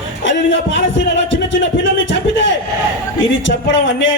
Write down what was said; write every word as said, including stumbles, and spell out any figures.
అదేవిధంగా పాలస్తీనాలో చిన్న చిన్న పిల్లల్ని చంపితే ఇది చంపడం అన్యాయం.